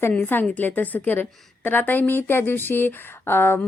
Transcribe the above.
त्यांनी सांगितले तसं करेल. तर आता मी त्या दिवशी.